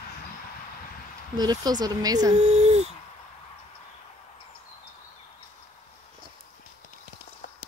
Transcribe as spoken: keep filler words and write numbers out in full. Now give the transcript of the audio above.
The ripples are amazing.